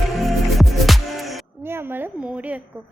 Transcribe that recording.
ഇനി നമ്മൾ മൂടി വെക്കുക.